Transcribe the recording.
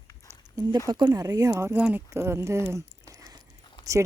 இந்த பக்கம் நிறைய ஆர்கானிக் வந்து செடி.